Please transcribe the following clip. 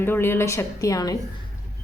ഉള്ളിലുള്ള ശക്തിയാണ്.